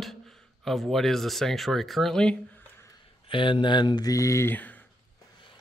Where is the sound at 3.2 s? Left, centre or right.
Left.